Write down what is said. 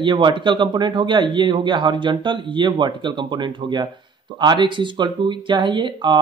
ये vertical component हो गया, ये हो गया हॉरिजॉन्टल, ये वर्टिकल कंपोनेंट हो गया। तो RX equal to क्या है, ये?